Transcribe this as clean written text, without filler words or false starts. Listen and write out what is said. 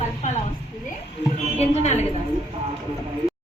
అలా వస్తుంది. గింజ నలగదు అసలు.